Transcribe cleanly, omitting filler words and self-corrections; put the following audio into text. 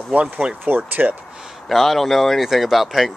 1.4 tip. Now, I don't know anything about paint.